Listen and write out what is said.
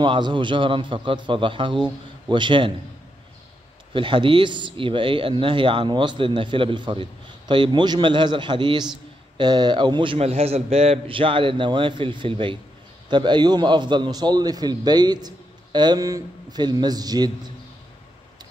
وعظه جهرا فقد فضحه وشانه. في الحديث يبقى إيه؟ النهي عن وصل النافلة بالفريضة. طيب مجمل هذا الحديث أو مجمل هذا الباب جعل النوافل في البيت. طب أيهما أفضل، نصلي في البيت أم في المسجد؟